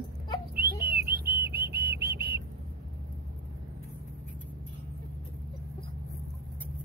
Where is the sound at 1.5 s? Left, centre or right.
Right.